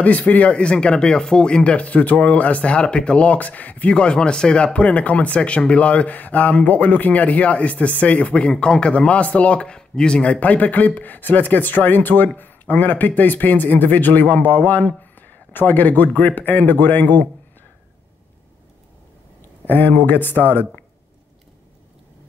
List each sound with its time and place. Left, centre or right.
0.0 s speech: left
10.4 s speech: left
19.6 s speech: left